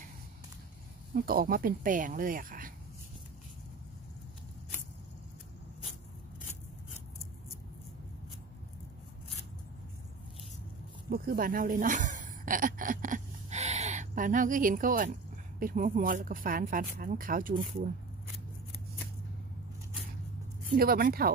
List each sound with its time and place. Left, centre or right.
1.1 s speech: right
11.1 s a sound: right
15.6 s speech: right
20.7 s speech: right